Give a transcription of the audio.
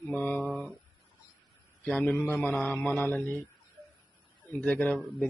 మా family member, మన అమ్మ నాన్నని ఇంటి దగ్గర.